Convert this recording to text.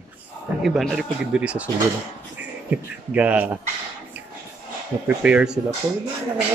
Ang iba na rin pag diri sa sulod. Ga prepare sila for.